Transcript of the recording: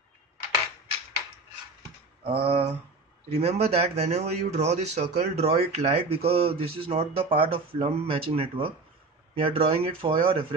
Remember that whenever you draw this circle, draw it light, because this is not the part of lump matching network. We are drawing it for your reference.